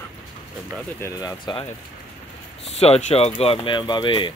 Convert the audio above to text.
Your brother did it outside. Such a good man, Bobby.